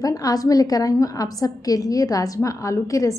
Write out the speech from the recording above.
आज मैं लेकर आई हूँ आप सबके लिए राजमा आलू की रेसिपी।